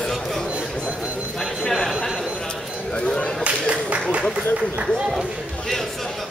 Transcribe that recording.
Oh, troppo tempo.